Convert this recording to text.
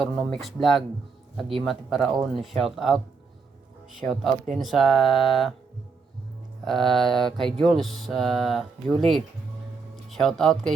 Mix Vlog, Agimat Paraon, shout out. Shout out din sa kay Jules, Julie. Shout out kay